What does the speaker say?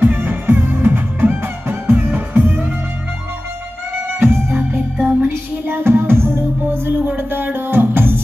పెద్ద పెద్ద మనిషిలాగా ఒకడు పోజులు కొడతాడు.